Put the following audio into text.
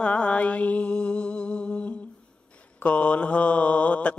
យកូនហូរទឹក។